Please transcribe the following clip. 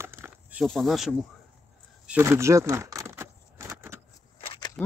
Все по-нашему, все бюджетно.